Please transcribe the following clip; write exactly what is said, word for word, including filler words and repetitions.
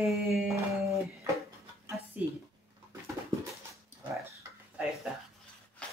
Eh, así. A ver, ahí está.